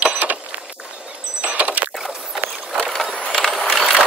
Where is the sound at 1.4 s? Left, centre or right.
Right.